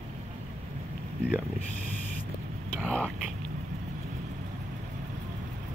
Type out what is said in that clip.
You got me stuck.